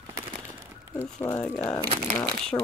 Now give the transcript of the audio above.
It's like, I'm not sure.